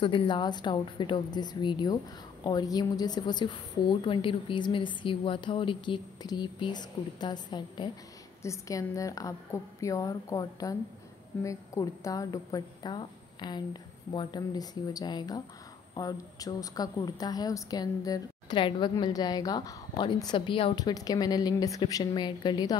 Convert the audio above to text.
So the last outfit of this video, और ये मुझे सिर्फ और सिर्फ 420 रुपीज़ में रिसीव हुआ था। और एक 3 पीस कुर्ता सेट है जिसके अंदर आपको प्योर कॉटन में कुर्ता, दुपट्टा and bottom receive हो जाएगा। और जो उसका कुर्ता है उसके अंदर थ्रेड वर्क मिल जाएगा। और इन सभी आउटफिट्स के मैंने लिंक डिस्क्रिप्शन में ऐड कर लिया, तो।